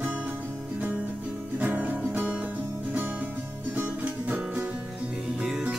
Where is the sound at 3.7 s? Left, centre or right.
Right.